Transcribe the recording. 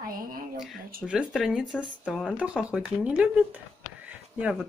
А я не люблю. Уже страница 100. Антоха хоть и не любит. Я вот